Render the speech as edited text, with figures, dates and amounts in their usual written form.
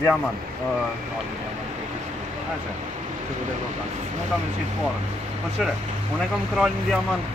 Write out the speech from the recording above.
Diamant, kralin diamant e kishtu. Ase, që po dhe roka. S'mund ta me qitë parën. Po qëre, unë e kam kralin diamant.